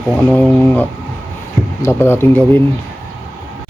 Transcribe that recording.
Kung ano yung dapat natin gawin.